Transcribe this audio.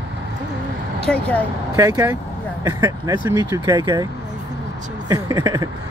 KK. KK? Yeah. Nice to meet you, KK. Nice to meet you too.